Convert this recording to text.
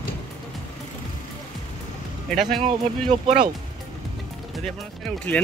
ଏଇଟା ସାଙ୍ଗେ ଓଭରବ୍ରିଜ୍ ଉପର। ଆଉ ଯଦି ଆପଣ ଉଠିଲେ।